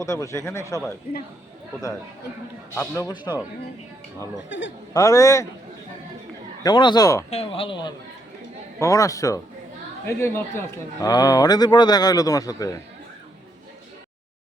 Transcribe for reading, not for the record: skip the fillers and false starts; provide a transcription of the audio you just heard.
কোথায় বসে? এখানে সবাই? না। কোথায়? আপনি বৈষ্ণব? ভালো। আরে কেমন আছো? হ্যাঁ, ভালো ভালো। কখন আসছো? এই যে মাত্র আসলাম। হ্যাঁ, অনেকদিন পরে দেখা হলো তোমার সাথে।